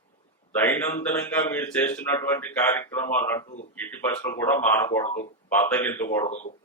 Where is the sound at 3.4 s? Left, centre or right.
Left.